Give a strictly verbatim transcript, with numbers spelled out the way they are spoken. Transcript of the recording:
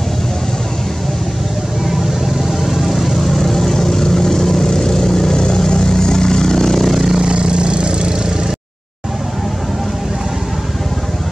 (no speech)